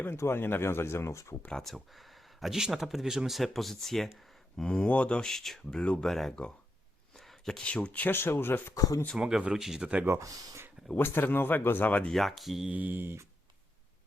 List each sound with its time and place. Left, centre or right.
0.3 s speech: left
1.6 s speech: centre
4.5 s speech: centre
5.2 s speech: centre
7.2 s a sound: centre
7.6 s speech: left
8.0 s speech: left
9.1 s speech: centre
9.8 s speech: right
10.1 s speech: right
10.9 s speech: left
12.1 s speech: centre
12.7 s a sound: right